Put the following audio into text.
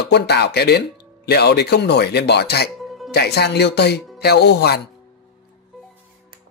Quân Tào kéo đến, Liệu địch không nổi liền bỏ chạy, chạy sang Liêu Tây theo Ô Hoàn.